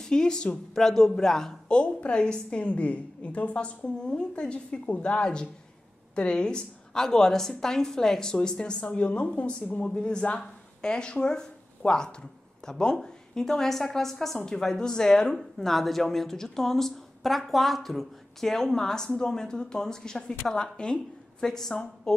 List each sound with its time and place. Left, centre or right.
0.0 s a woman's voice: centre
1.8 s a woman's voice: left
15.3 s a woman's voice: centre